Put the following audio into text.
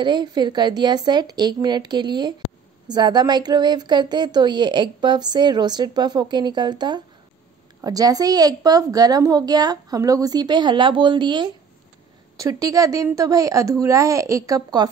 फिर कर दिया सेट 1 मिनट के लिए। ज़्यादा माइक्रोवेव करते तो ये एग पफ से रोस्टेड पफ होके निकलता। और जैसे ही एग पफ गर्म हो गया हम लोग उसी पे हल्ला बोल दिए। छुट्टी का दिन तो भाई अधूरा है एक कप कॉफ़ी।